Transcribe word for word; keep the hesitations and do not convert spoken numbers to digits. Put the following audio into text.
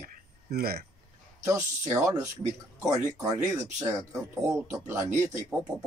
Ναι. Τόσους αιώνες κοροϊδέψε όλο το πλανήτη, πω, πω, πω.